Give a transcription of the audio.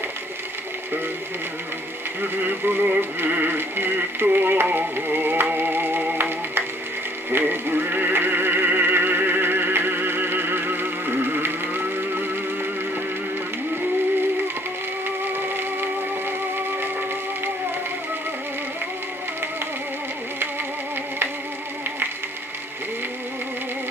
Если б навеки то.